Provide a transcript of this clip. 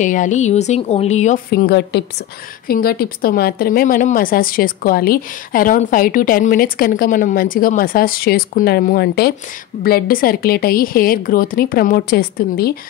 చేయాలి using only your finger tips. Finger టిప్స్తో మాత్రమే మనం మసాజ్ చేసుకోవాలి. Around 5 to 10 minutes కనుక మనం మంచిగా మసాజ్ చేసుకున్నాము అంటే బ్లడ్ సర్క్యులేట్ అయ్యి హెయిర్ గ్రోత్ని ప్రమోట్ చేస్తుంది.